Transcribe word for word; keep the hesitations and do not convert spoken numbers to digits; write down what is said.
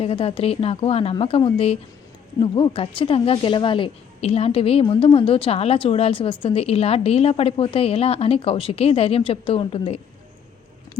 జగదాత్రి, నాకు ఆ నమ్మకం ఉంది, నువ్వు ఖచ్చితంగా గెలవాలి. ఇలాంటివి ముందు ముందు చాలా చూడాల్సి వస్తుంది. ఇలా డీలా పడిపోతే ఎలా అని కౌశికి ధైర్యం చెప్తూ ఉంటుంది.